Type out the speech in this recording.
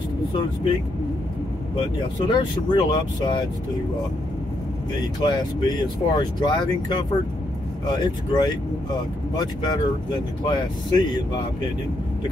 So to speak. But yeah, so there's some real upsides to the Class B. As far as driving comfort, it's great, much better than the Class C in my opinion. The